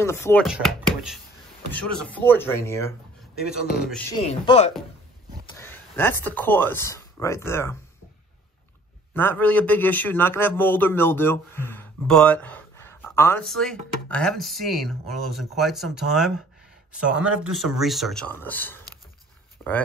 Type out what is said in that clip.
The floor trap, which I'm sure there's a floor drain here. Maybe it's under the machine, but that's the cause right there. Not really a big issue. Not gonna have mold or mildew, but honestly, I haven't seen one of those in quite some time. So I'm gonna have to do some research on this, right?